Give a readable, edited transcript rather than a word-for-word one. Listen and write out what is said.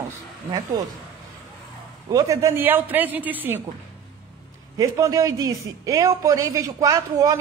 Não é todos. O outro é Daniel 3:25. Respondeu e disse: Eu, porém, vejo quatro homens.